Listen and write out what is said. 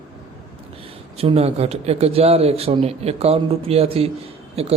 જુનાગઢ 1151 રૂપિયાથી.